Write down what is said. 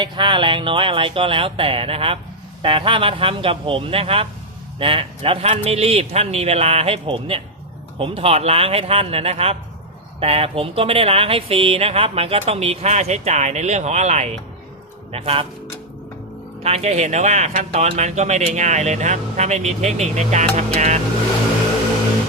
ค่าแรงน้อยอะไรก็แล้วแต่นะครับ แต่ถ้ามาทำกับผมนะครับนะแล้วท่านไม่รีบท่านมีเวลาให้ผมเนี่ย ผมถอดล้างให้ท่านนะครับ แต่ผมก็ไม่ได้ล้างให้ฟรีนะครับ มันก็ต้องมีค่าใช้จ่ายในเรื่องของอะไร นะครับ ท่านก็เห็นนะว่าขั้นตอนมันก็ไม่ได้ง่ายเลยนะครับ ถ้าไม่มีเทคนิคในการทำงาน